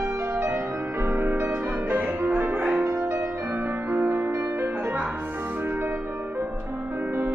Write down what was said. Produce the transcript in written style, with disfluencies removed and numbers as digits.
Tonde, Padre. Padwas.